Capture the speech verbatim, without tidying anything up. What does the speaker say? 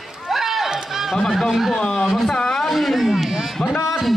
Và phản công của Văn Sản, Văn Đạt.